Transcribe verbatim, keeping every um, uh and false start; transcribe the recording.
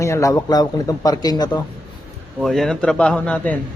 Yan, lawak-lawak nitong parking na to. O, yan ang trabaho natin.